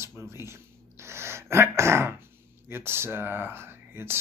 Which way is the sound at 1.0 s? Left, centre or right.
Right.